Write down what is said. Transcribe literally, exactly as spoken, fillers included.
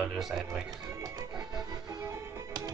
I lose anyway.